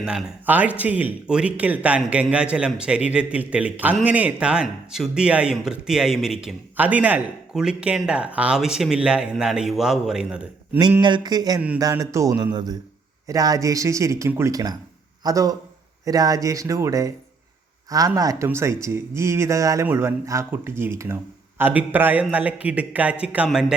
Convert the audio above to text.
എന്നാണ്. ആഴ്ചയിൽ ഒരിക്കൽ താൻ ഗംഗാജലം ശരീരത്തിൽ തെളിക്കും. അങ്ങനെ താൻ ശുദ്ധിയായും വൃത്തിയായും ഇരിക്കും. അതിനാൽ കുളിക്കേണ്ട ആവശ്യമില്ല എന്നാണ് യുവാവ് പറയുന്നത്. നിങ്ങൾക്ക് എന്താണ് തോന്നുന്നത്? രാജേഷ് ശരിക്കും കുളിക്കണ, അതോ രാജേഷിന്റെ കൂടെ ആ നാറ്റം സഹിച്ച് ജീവിതകാലം മുഴുവൻ ആ കുട്ടി ജീവിക്കണോ? അഭിപ്രായം നല്ല കിടുക്കാച്ചി കമന്റ്.